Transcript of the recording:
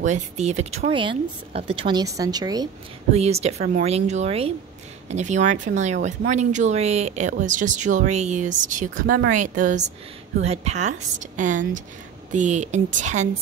With the Victorians of the 20th century, who used it for mourning jewelry. And if you aren't familiar with mourning jewelry, it was just jewelry used to commemorate those who had passed and the intense